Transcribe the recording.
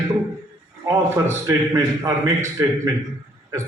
To offer statement or make statement.